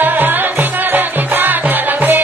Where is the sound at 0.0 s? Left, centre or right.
Right.